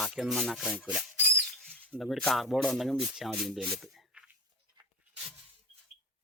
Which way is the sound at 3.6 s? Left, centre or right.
Centre.